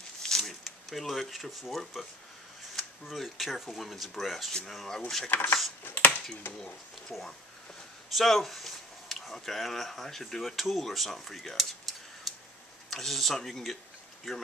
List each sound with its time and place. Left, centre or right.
0.2 s a sound: centre
2.7 s speech: centre
5.3 s speech: left
5.9 s a sound: left
7.1 s speech: centre
8.1 s a sound: centre
9.3 s speech: centre
12.3 s tick-tock: centre
12.9 s speech: centre